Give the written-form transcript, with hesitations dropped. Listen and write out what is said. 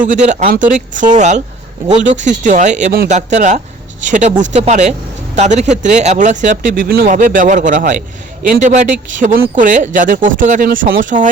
রোগীদের আন্তরিক ফ্লোরাল গোলযোগ সৃষ্টি হয় এবং ডাক্তাররা সেটা বুঝতে পারে, তাদের ক্ষেত্রে অ্যাভোলাক সিরাপটি বিভিন্নভাবে ব্যবহার করা হয়। অ্যান্টিবায়োটিক সেবন করে যাদের কোষ্ঠকাঠিন্য সমস্যা হয়।